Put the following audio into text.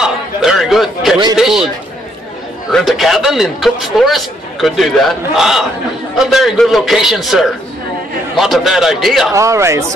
Very good. Catch fish. Great Food. Rent a cabin in Cook's Forest? Could do that. Ah, a very good location, sir. Not a bad idea. All right.